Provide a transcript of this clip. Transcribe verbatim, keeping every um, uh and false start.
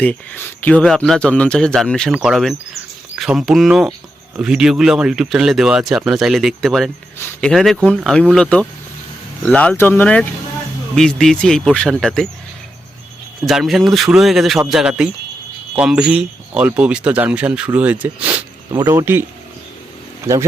কীভাবে আপনারা চন্দন চাষের জার্মিনেশন করাবেন, সম্পূর্ণ ভিডিওগুলো আমার ইউটিউব চ্যানেলে দেওয়া আছে, আপনারা চাইলে দেখতে পারেন। এখানে দেখুন, আমি মূলত লাল চন্দনের বীজ দিয়েছি এই পোর্শনটাতে। জার্মিনেশন কিন্তু শুরু হয়ে গেছে সব জায়গাতেই, কম বেশি অল্প বিস্তর জার্মিনেশন শুরু হয়েছে। তো মোটামুটি জার্মিনেশন।